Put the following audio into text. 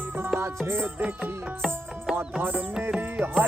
মাঝে দেখি অধর্মেরই হয়।